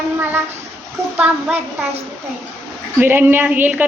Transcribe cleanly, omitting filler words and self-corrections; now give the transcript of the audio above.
मला खूप आंबट असते. विरण्या येईल का?